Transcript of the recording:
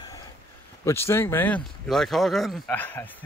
What you think, man? You like hog hunting? I